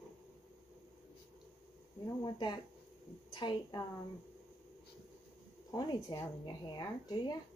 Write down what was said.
You don't want that tight ponytail in your hair, do you?